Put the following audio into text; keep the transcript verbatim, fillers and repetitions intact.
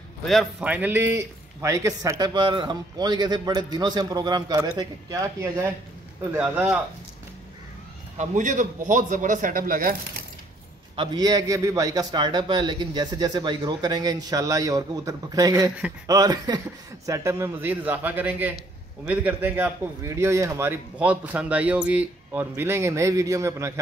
तो यार फाइनली भाई के सेटअप पर हम पहुंच गए थे। बड़े दिनों से हम प्रोग्राम कर रहे थे कि क्या किया जाए, तो लिहाजा हम मुझे तो बहुत ज़बरदस्त सेटअप लगा। अब ये है कि अभी भाई का स्टार्टअप है, लेकिन जैसे जैसे भाई ग्रो करेंगे इंशाल्लाह ये और कबूतर पकड़ेंगे और सेटअप में मज़ीद इजाफा करेंगे। उम्मीद करते हैं कि आपको वीडियो ये हमारी बहुत पसंद आई होगी और मिलेंगे नए वीडियो में। अपना ख्याल।